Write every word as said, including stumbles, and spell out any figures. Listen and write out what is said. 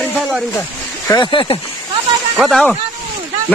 लरिन्छ। कता हो?